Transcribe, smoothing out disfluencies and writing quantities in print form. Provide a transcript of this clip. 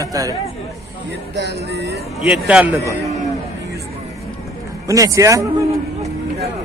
Qiymətləri? 750. 750 bu. 100 manat. Bu neçəyə?